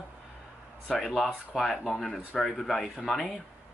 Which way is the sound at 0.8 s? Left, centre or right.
Centre.